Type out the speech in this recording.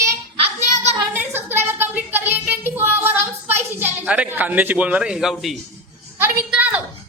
आपने अगर 100 subscriber complete कर लिए, 24 आवर हम स्पाइसी चैलेंज. अरे, खानदेशी बोलणार आहे गावठी. तर मित्रांनो.